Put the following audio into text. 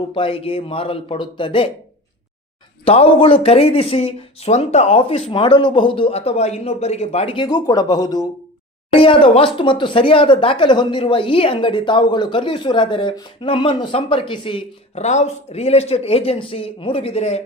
ರೂಪಾಯಿಗೆ ಮಾರಲ್ಪಡುತ್ತದೆ. ತಾವುಗಳು ಖರೀದಿಸಿ ಸ್ವಂತ ಆಫೀಸ್ ಮಾಡಲೂಬಹುದು ಅಥವಾ ಇನ್ನೊಬ್ಬರಿಗೆ ಬಾಡಿಗೆಗೂ ಕೊಡಬಹುದು. ಸರಿಯಾದ ವಾಸ್ತು ಮತ್ತು ಸರಿಯಾದ ದಾಖಲೆ ಹೊಂದಿರುವ ಈ ಅಂಗಡಿ ತಾವುಗಳು ಖರೀದಿಸುವುದಾದರೆ ನಮ್ಮನ್ನು ಸಂಪರ್ಕಿಸಿ. Rao's real estate agency, Moodbidri.